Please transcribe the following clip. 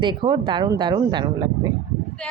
দেখো, দারুণ দারুণ দারুণ লাগবে।